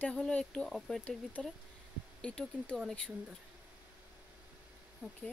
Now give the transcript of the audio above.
এটা হলো একটু অফ হোয়াইটের ভিতরে, এটাও কিন্তু অনেক সুন্দর। ওকে।